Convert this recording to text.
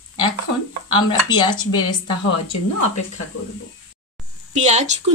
এখন আমরা পেঁয়াজ বেরেস্তা হওয়ার জন্য অপেক্ষা করব। পেঁয়াজগুলো।